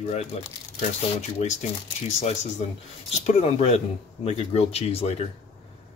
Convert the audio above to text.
Right? Like parents don't want you wasting cheese slices, then just put it on bread and make a grilled cheese later.